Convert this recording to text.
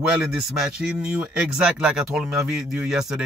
Well in this match. He knew exactly, like I told in my video yesterday.